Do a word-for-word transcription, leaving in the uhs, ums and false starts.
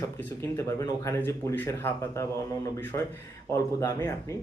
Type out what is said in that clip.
সব কিছু কিনতে পারবেন। ওখানে যে পুলিশের হাপাতা বা অন্য অন্য বিষয়, অল্প দামে আপনি।